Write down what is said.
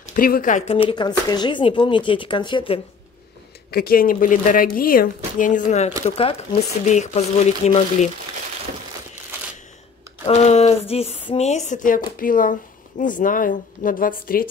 Привыкать к американской жизни. Помните эти конфеты? Какие они были дорогие. Я не знаю, кто как. Мы себе их позволить не могли. Здесь смесь. Это я купила, не знаю, на 23